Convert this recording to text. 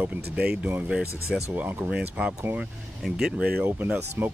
Open today, doing very successful with Uncle Ren's Popcorn and getting ready to open up Smoke.